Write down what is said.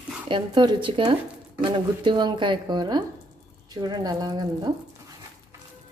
ఎంతో రుచిగా మన గుత్తి వంకాయ కూర చూడండి అలాగుందో.